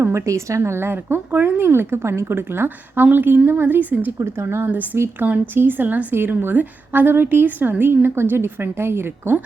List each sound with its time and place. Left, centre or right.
0.0 s speech: right